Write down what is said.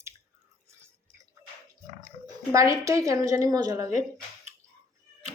বাড়িরটাই কেন জানি মজা লাগে।